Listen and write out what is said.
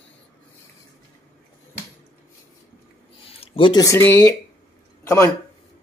Go to sleep. Come on.